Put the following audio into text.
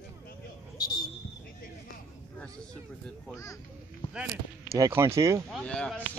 That's a super good corn. You had corn too? Yeah.